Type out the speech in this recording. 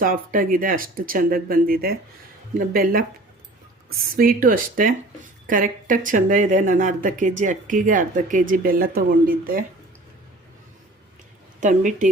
ಸಾಫ್ಟಾಗಿದೆ, ಅಷ್ಟು ಚೆಂದಾಗಿ ಬಂದಿದೆ. ಬೆಲ್ಲ ಸ್ವೀಟು ಅಷ್ಟೇ ಕರೆಕ್ಟಾಗಿ ಚೆಂದ ಇದೆ. ನಾನು ಅರ್ಧ ಕೆಜಿ ಅಕ್ಕಿಗೆ ಅರ್ಧ ಕೆಜಿ ಬೆಲ್ಲ ತೊಗೊಂಡಿದ್ದೆ. ತಂಬಿಟ್ಟಿಗೆ.